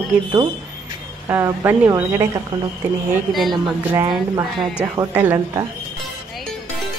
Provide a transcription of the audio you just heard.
ಹೋಗಿದ್ದು. ಬನ್ನಿ, ಒಳಗಡೆ ಕರ್ಕೊಂಡು ಹೋಗ್ತೀನಿ, ಹೇಗಿದೆ ನಮ್ಮ ಗ್ರ್ಯಾಂಡ್ ಮಹಾರಾಜ ಹೋಟೆಲ್ ಅಂತ.